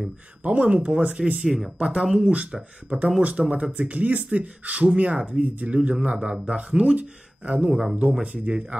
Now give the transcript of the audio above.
По-моему, по воскресеньям. Потому что мотоциклисты шумят. Видите, людям надо отдохнуть, ну, там, дома сидеть.